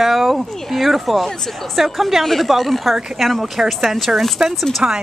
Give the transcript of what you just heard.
Beautiful. So come down to the Baldwin Park Animal Care Center and spend some time.